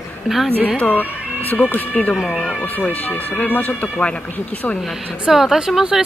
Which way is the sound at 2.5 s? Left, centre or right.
Left.